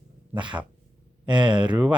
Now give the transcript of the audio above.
นะครับ หรือว่า